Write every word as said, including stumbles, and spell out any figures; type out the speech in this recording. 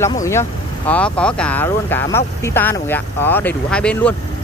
Lắm mọi người nhá. Đó, có cả luôn cả móc titan mọi người ạ. Đó, đầy đủ hai bên luôn.